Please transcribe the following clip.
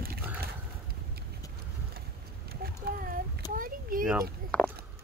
But Dad, why do you Yum.